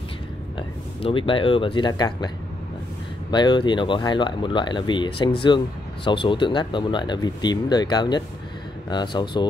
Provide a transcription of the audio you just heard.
Đấy, Nomic Bayer và Gila Cạc này. Bayer thì nó có hai loại, một loại là vỉ xanh dương 6 số tự ngắt và một loại là vỉ tím đời cao nhất, 6 số.